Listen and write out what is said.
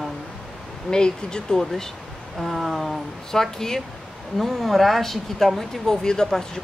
Meio que de todas. Só que num Rashi que está muito envolvido a parte de